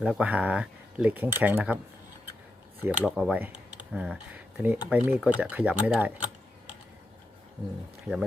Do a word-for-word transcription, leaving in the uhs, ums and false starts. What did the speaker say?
แล้วก็หาเหล็กแข็งๆนะครับ เสียบล็อกเอาไว้อ่าทีนี้ใบมีดก็จะขยับไม่ได้ อืมขยับไม่